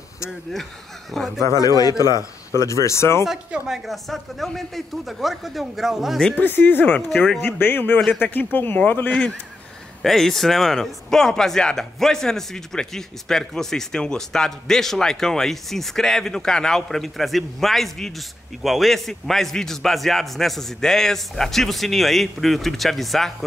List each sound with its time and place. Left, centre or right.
1.1 s speech: centre
1.4 s a man's voice: left
3.3 s speech: centre
6.4 s speech: left
10.0 s speech: centre